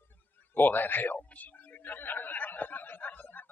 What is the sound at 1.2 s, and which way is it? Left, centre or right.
Snicker, left.